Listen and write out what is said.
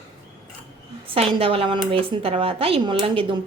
సైంధవ లవణం వేసిన తర్వాత ఈ ముల్లంగి దుంప.